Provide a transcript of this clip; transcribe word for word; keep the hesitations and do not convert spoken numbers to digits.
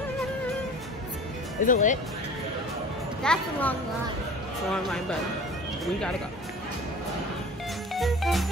Is it lit? That's a long line. It's a long line, but we gotta go.